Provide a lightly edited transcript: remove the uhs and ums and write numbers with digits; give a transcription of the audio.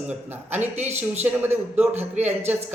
संघटना आणि ते शिवसेनेमध्ये उद्धव ठाकरे यांच्याच.